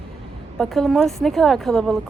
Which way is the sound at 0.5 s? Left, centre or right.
Centre.